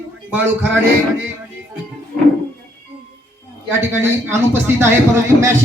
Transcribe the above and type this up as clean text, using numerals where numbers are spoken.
बाळू खराडे या ठिकाणी अनुपस्थित आहे, परंतु मॅच.